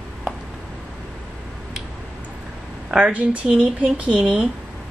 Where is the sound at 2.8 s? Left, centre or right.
Right.